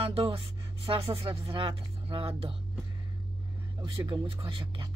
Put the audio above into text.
دۄہَس ساسَس رۄپیَس راتَس، راتھ دۄہ۔ أسۍ چھِ گٔمٕژ خۄشِک یَتھ۔